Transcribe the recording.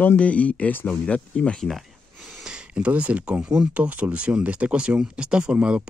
Donde i es la unidad imaginaria. Entonces el conjunto solución de esta ecuación está formado